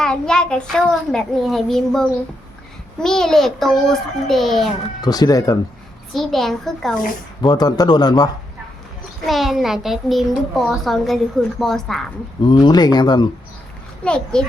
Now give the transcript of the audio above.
ยายก็โชว์แบบนี้ให้บีมเบิ่ง มีเลขโตสีแดง ตัวสีใดตอน สีแดงคือเก่า บ่ตอนตะโดนนั่นบ่ แม่นน่าจะบีมอยู่ ป.2 ก็สิขึ้น ป.3 เลขหยังตอน เลข